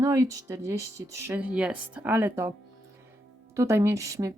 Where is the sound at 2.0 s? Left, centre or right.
Right.